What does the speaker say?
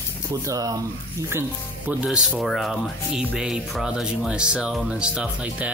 You can put this for eBay products you want to sell and stuff like that.